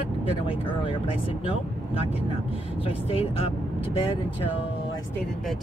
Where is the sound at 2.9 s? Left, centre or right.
Left.